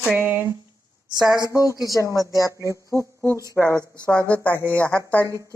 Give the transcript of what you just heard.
Friend, Sasbahu किचनमध्ये आपले खूप खूप स्वागत आहे. हरतालिके.